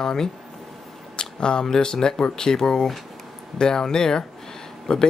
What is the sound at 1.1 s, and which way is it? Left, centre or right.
Speech, left.